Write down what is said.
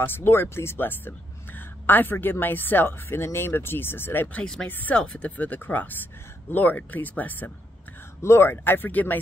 Lord, please bless them. I forgive myself in the name of Jesus, and I place myself at the foot of the cross. Lord, please bless them. Lord, I forgive